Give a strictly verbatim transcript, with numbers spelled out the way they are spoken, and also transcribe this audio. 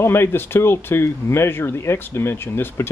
I made this tool to measure the X dimension. This particular